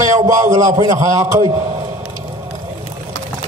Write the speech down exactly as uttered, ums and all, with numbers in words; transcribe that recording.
बाहागो लाफैनो हायाखै।